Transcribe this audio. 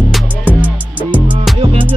Hindi pa. Ayun, kaya.